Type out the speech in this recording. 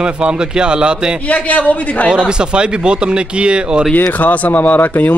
हमें फार्म का क्या हालात हैं, किया क्या वो भी दिखाए और अभी सफाई भी बहुत हमने की है। और ये खास हम हमारा कयूम।